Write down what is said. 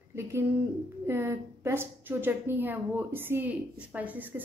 लेकिन बेस्ट जो चटनी है वो इसी स्पाइसेस के।